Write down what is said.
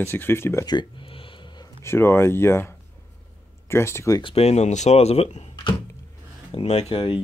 18650 battery. Should I drastically expand on the size of it and make a